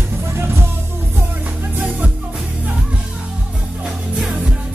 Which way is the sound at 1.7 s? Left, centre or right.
Right.